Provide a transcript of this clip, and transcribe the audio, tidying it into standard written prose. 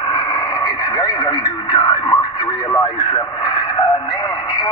It's very, very good, I must realize. Name is